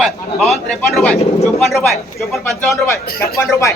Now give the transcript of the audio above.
52, 53 रुपये, 54 रुपये, 54, 55 रुपये, 56 रुपये.